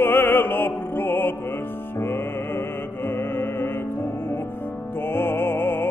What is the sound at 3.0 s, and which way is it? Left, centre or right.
Music, left.